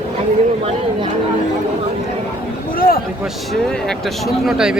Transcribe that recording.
এই পাশে একটা শুকনো টাইপের।